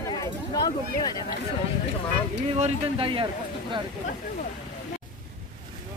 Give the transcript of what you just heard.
नघुम्ने भनेर मान्छे। ए गरी त नि दाइ यार, कस्तो कुराहरू।